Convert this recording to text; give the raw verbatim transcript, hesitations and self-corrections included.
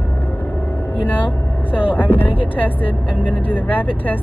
You know? So I'm gonna get tested. I'm gonna do the rapid test.